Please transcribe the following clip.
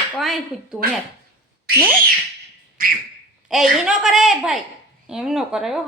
કઈ ખૂટતું ને ને એ ઈ નો કરે ભાઈ, એમ નો કરે હો.